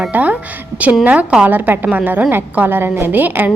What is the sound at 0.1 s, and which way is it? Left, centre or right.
A woman's voice, right.